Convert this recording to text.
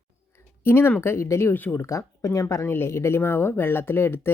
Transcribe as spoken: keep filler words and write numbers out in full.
ഇനി നമുക്ക് ഇഡലി ഒഴിച്ചു കൊടുക്കാം. ഇപ്പം ഞാൻ പറഞ്ഞില്ലേ, ഇഡലി മാവ് വെള്ളത്തിലെടുത്ത്.